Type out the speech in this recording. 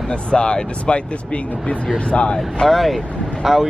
On this side, despite this being the busier side. All right, are we